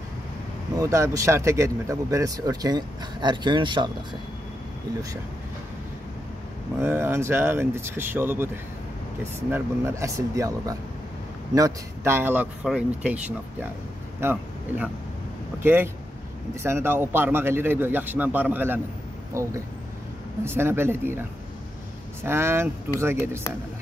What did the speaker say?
O da bu şərtə getmir də, bu biraz erkəyin uşağıdır axı, İlyuşa. Ancaq indi çıxış yolu budur. Getsinlər bunlar əsl dialoqa. Not dialogue for imitation of dialogue. No, İlham. Okay? İndi səni daha o barmaq eləyir, yaxşı mən barmaq eləmirəm. Oldu. Mən sənə belə deyirəm. Sən duza gedirsən hələ.